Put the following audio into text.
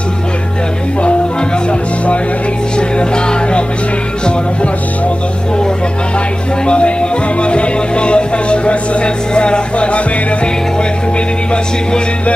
Wouldn't let me fuck. I got touched by a hate shit. Up and caught a rush on the floor of the night. I made a hate with community, but she wouldn't let.